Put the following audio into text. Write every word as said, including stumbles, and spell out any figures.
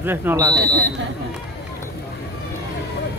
Dress नलाएको।